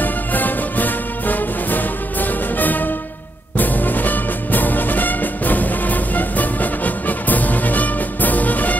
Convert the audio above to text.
(no speech)